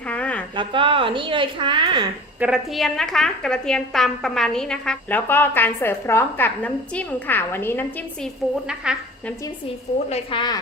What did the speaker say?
ค่ะ แล้วก็นี่เลยค่ะ กระเทียมนะคะ กระเทียมตำประมาณนี้นะคะ แล้วก็การเสิร์ฟพร้อมกับน้ำจิ้มค่ะ วันนี้น้ำจิ้มซีฟู้ดนะคะ น้ำจิ้มซีฟู้ดเลยค่ะ